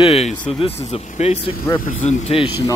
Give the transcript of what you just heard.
Okay, so this is a basic representation